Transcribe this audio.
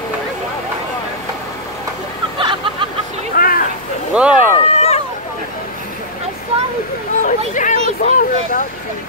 Whoa! I saw his white face.